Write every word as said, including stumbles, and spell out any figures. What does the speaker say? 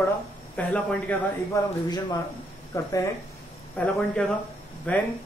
पढ़ा। पहला पॉइंट क्या था, एक बार हम रिवीजन करते हैं। पहला पॉइंट क्या था, व्हेन।